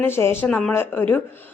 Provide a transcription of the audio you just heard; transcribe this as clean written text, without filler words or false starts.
ശേഷം നമ്മൾ ഒരു